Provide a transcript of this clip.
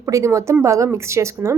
ఇప్పుడు ఇది మొత్తం బాగా మిక్స్ చేసుకుందాం.